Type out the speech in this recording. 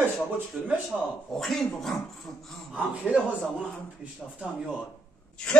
Мешава, бо чӣ хел мешава? Охи. Ҳам хеле ҳо замон ҳам пешрафта меёд. Чӣ?